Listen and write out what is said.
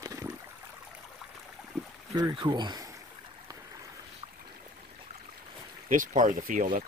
Very cool. This part of the field up